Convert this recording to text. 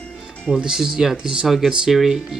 Well, this is how you get Siri.